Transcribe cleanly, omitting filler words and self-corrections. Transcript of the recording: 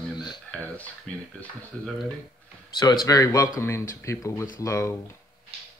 That has community businesses already. So it's very welcoming to people with low.